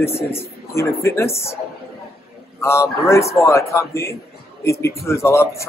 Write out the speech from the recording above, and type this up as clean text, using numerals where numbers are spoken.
This is Human Fitness. The reason why I come here is because I love the